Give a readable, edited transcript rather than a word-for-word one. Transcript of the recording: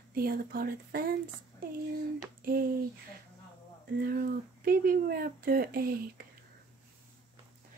The other part of the fence and a little baby raptor egg.